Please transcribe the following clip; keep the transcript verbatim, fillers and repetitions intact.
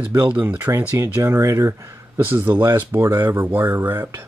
Building the transient generator. This is the last board I ever wire wrapped.